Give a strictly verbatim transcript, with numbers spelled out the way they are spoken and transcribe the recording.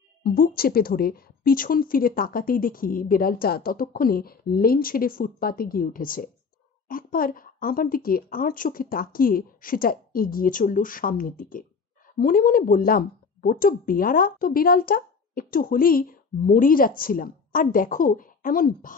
বুক চেপে ধরে পিছন ফিরে তাকাতেই দেখি বেড়ালটা ততক্ষণে লেন ছেড়ে ফুটপাতে গিয়ে উঠেছে। একবার আমার দিকে আর চোখে তাকিয়ে সেটা এগিয়ে চলল সামনের দিকে। মনে মনে বললাম, বড্ড বেয়ারা তো বেড়ালটা, একটু হলেই মরেই যাচ্ছিলাম, আর দেখো এমন।